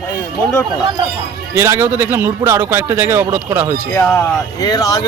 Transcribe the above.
মন্ডলপাড়া। এর আগেও তো দেখলাম নূরপুরে আরো কয়েকটা জায়গায় অবরোধ করা হয়েছে। এর আগে।